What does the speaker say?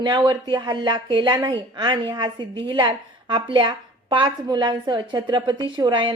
पुण्यावरती हल्ला केला नाही आणि हा सिद्धी हिलाल आपल्या 5 मुलांसह छत्रपती शिवरायांना.